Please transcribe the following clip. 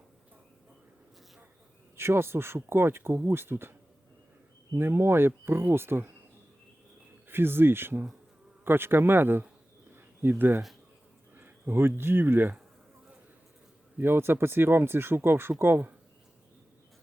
Часу шукати когось тут немає просто фізично. Качка меда йде. Годівля. Я оце по цій рамці шукав, шукав.